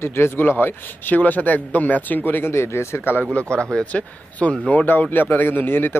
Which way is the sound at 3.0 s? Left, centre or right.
Left.